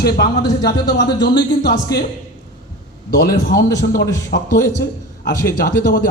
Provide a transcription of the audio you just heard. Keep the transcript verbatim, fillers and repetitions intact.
সেই বাংলাদেশের জাতীয়তাবাদের জন্যই কিন্তু আজকে দলের ফাউন্ডেশনটা অনেক শক্ত হয়েছে, আর সেই জাতীয়তাবাদী।